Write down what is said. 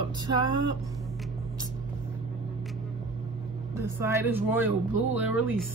Up top, the side is royal blue. It really